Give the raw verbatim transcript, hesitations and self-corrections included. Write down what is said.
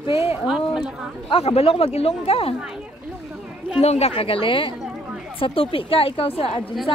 Pe, oh. Ah, kabalo ko mag-Ilongga. Ilongga ka gali. Sa Tupi ka, ikaw sa Adjunsa.